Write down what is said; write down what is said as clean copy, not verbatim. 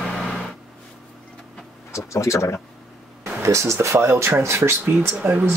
This is the file transfer speeds I was